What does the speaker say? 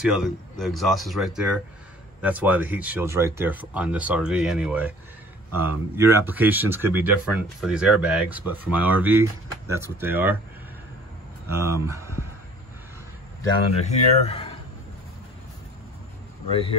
See how the exhaust is right there? That's why the heat shield's right there on this RV anyway. Your applications could be different for these airbags, but for my RV, that's what they are. Down under here, right here.